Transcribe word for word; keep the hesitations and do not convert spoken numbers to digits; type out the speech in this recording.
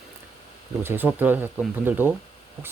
그리고 제 수업 들으셨던 분들도.